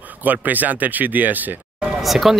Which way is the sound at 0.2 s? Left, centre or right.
Right.